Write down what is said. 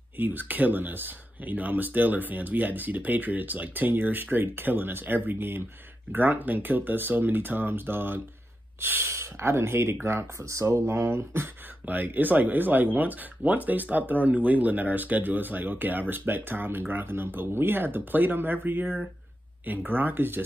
He was killing us. You know, I'm a Steeler fan. We had to see the Patriots like 10 years straight killing us every game. Gronk done killed us so many times, dog. I done hated Gronk for so long. Like, it's like once they stopped throwing New England at our schedule, it's like, okay, I respect Tom and Gronk and them. But when we had to play them every year, and Gronk is just